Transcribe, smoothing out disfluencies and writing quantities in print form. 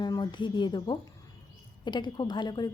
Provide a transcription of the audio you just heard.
মধ্যেই দিয়ে দেবো। এটাকে খুব ভালো করে।